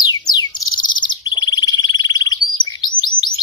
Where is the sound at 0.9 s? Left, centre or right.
Centre.